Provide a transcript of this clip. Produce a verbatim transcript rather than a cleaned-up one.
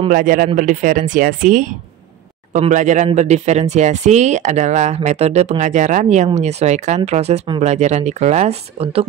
Pembelajaran berdiferensiasi. Pembelajaran berdiferensiasi adalah metode pengajaran yang menyesuaikan proses pembelajaran di kelas untuk